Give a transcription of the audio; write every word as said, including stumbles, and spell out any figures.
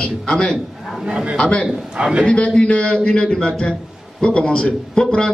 Amen. Amen. Amen. Et puis vers une heure, une heure du matin, il faut commencer. Il faut prendre.